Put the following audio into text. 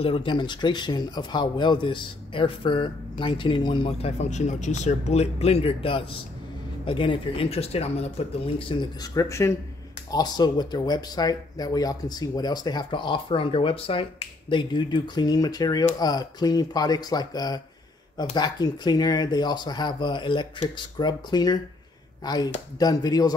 Little demonstration of how well this Airpher 19-in-1 multifunctional juicer bullet blender does. Again, if you're interested, I'm going to put the links in the description, also with their website. That way y'all can see what else they have to offer on their website. They do cleaning material, cleaning products like a vacuum cleaner. They also have an electric scrub cleaner. I've done videos.